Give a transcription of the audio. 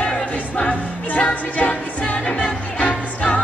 Terribly smart. He tells me Jackie Santa met me at the start.